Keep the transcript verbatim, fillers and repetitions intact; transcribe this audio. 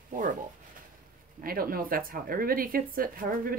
Horrible. I don't know if that's how everybody gets it, how everybody